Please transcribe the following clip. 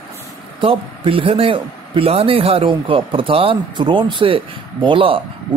तब पिलानेहारों का प्रधान तुरंत से बोला,